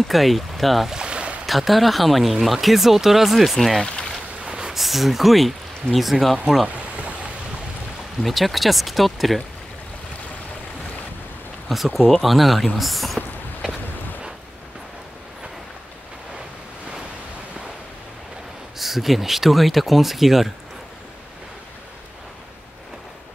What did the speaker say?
回行ったタタラ浜に負けず劣らずですね。すごい水がほらめちゃくちゃ透き通ってる。あそこ穴があります。すげえな、人がいた痕跡がある。